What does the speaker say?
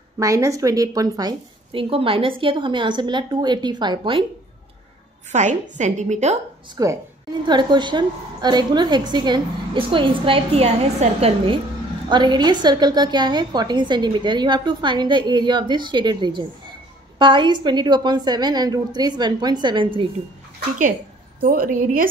Minus 28.5। तो इनको minus किया तो हमें आंसर मिला 285.5 centimetre square. In third question, regular hexagon, इसको इंस्क्राइब किया है सर्कल में और रेडियस सर्कल का क्या है 14 centimetre. You have to find the area of this shaded region. Pi is 22/7 and root 3 is 1.732। ठीक है, तो रेडियस।